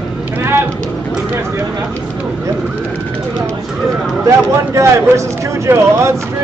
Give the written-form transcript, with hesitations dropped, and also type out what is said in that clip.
Can I have Chris, do you have enough? Yep. That one guy versus Cujo on stream.